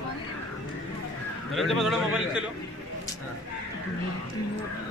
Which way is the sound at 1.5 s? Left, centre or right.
Centre.